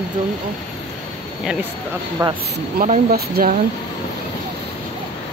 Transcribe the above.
Doon, oh. Yan, stop bus. Maraming bus dyan.